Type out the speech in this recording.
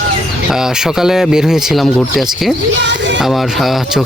সকালে বের হয়েছিলাম ঘুরতে আজকে। আমার চোখ।